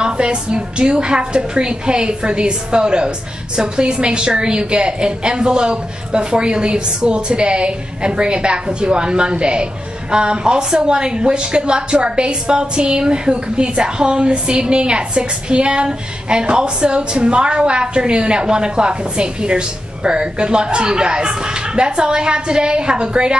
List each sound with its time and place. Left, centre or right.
0.0 s a woman's voice: right